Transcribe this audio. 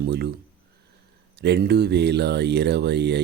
2025.